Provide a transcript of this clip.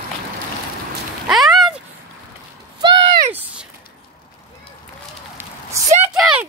And first! Second!